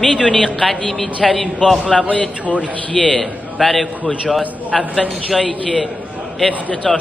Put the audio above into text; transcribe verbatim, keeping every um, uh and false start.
می‌دونی قدیمی ترین باقلوای ترکیه برای کجاست؟ اولین جایی که افتتاح.